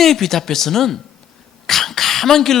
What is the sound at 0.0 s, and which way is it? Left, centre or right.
Speech, centre.